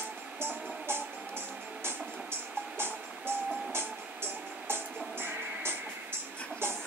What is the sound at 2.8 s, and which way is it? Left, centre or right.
Music, right.